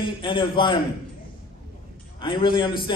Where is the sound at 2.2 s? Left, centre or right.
Centre.